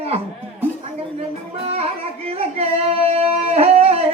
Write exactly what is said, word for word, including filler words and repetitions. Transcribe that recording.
அங்க நெல்லுமான கிழக்கே.